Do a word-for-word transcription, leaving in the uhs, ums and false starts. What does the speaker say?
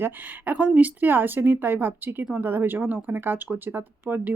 যায়। এখন মিস্ত্রি আসেনি, তাই ভাবছি কি তোমার দাদাভাই যখন ওখানে কাজ করছে তারপর।